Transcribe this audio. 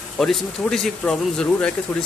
और इसमें थोड़ी सी एक प्रॉब्लम ज़रूर है कि थोड़ी।